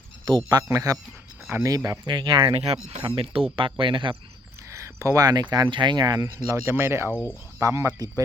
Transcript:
ตู้ปลั๊กนะครับ อันนี้แบบง่ายๆนะครับทำเป็นตู้ปลั๊กไว้นะครับ เพราะว่าในการใช้งานเราจะไม่ได้เอาปั๊มมาติดไว้